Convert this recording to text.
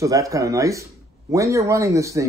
So that's kind of nice. When you're running this thing,